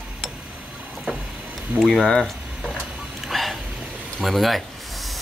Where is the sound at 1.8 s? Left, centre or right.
Centre.